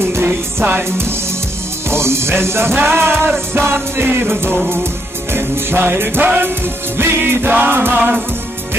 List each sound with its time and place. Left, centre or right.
0.2 s music: right
1.9 s music: right